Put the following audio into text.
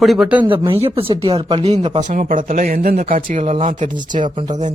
அப்படிப்பட்ட இந்த மெய்யப்ப செட்டியார் பள்ளி இந்த பசங்க படத்துல எந்தெந்த காட்சிகள் எல்லாம் தெரிஞ்சிச்சு அப்படின்றத.